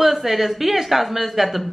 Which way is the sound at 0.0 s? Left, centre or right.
Centre.